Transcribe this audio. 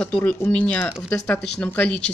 Который у меня в достаточном количестве.